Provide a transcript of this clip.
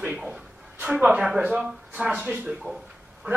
있고 철과 결합해서 산화시킬 수도 있고.